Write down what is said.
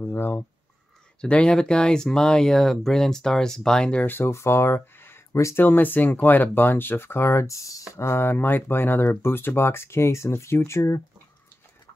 As well. So there you have it, guys, my Brilliant Stars binder so far. We're still missing quite a bunch of cards. I might buy another booster box case in the future.